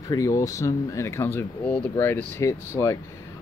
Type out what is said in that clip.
Pretty awesome, and it comes with all the greatest hits. Like,